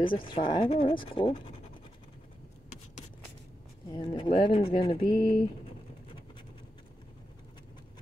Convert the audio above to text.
Is a 5. Oh, that's cool. And 11 is going to be